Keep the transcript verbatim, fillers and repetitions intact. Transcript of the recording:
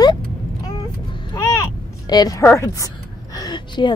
It hurts. It hurts. She has.